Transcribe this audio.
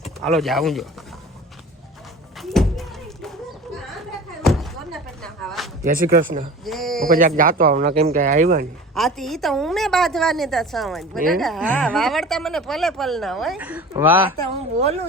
હાલો જાઉં જો. જય શ્રી કૃષ્ણ. હું જરાક જાતો આવું ના, કેમ કે આવ્યા ને. હા, ઈ તો હું મેં બાંધવાની તો સમજ. હા, વાવડતા મને પલે પલ ના હોય. વાહ. તો હું બોલું.